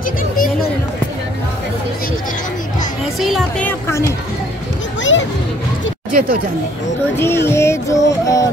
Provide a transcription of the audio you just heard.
ले लो, ले लो। ऐसे ही लाते हैं आप खाने। मुझे तो जाने। तो जी ये जो।